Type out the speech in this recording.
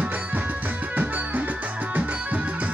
(no speech)